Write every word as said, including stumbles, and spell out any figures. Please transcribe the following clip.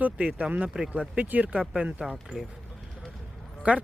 Ти там, наприклад, п'ятірка пентаклів. Карта.